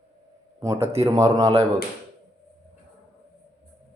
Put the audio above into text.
मोठा तीर मारून आलाय बघ.